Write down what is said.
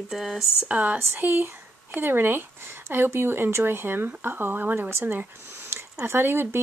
This, hey there, Reneigh. I hope you enjoy him. Uh-oh, I wonder what's in there. I thought he would be